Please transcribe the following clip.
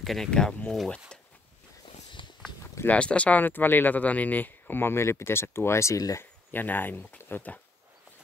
Kenenkään muu. Että kyllä sitä saa nyt välillä oma mielipiteensä tuo esille ja näin, mutta.